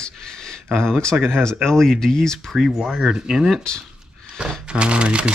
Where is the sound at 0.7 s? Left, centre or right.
Centre.